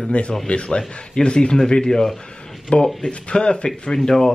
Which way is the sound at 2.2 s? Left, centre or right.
Left.